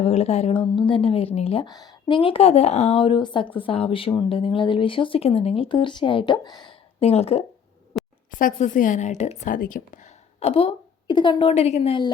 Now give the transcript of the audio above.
കാര്യങ്ങളൊന്നും തന്നെ വരുന്നില്ല. നിങ്ങൾക്കത് ആ ഒരു സക്സസ് ആവശ്യമുണ്ട്, നിങ്ങളതിൽ വിശ്വസിക്കുന്നുണ്ടെങ്കിൽ തീർച്ചയായിട്ടും നിങ്ങൾക്ക് സക്സസ് ചെയ്യാനായിട്ട് സാധിക്കും. അപ്പോൾ ഇത് കണ്ടുകൊണ്ടിരിക്കുന്ന എല്ലാ